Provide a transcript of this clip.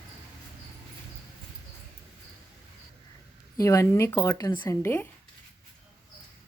ఇవన్నీ కాటన్స్ అండి.